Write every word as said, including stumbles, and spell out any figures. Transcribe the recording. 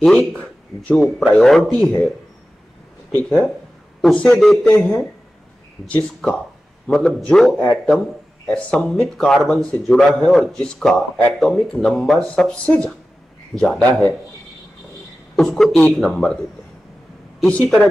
एक जो प्रायोरिटी है, ठीक है, उसे देते हैं जिसका मतलब जो एटम असममित कार्बन से जुड़ा है और जिसका एटॉमिक नंबर सबसे ज्यादा है उसको एक नंबर देते हैं। इसी तरह।